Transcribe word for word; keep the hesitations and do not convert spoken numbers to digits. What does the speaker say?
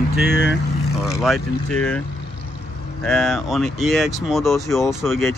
Interior or light interior. Uh, on the E X models you also get